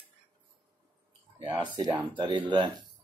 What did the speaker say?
Já si dám tadyhle.